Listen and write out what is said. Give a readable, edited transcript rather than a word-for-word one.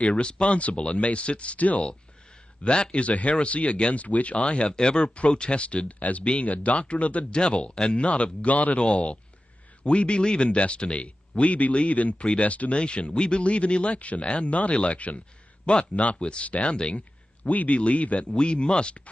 irresponsible and may sit still. That is a heresy against which I have ever protested as being a doctrine of the devil and not of God at all. We believe in destiny. We believe in predestination. We believe in election and not election. But notwithstanding, we believe that we must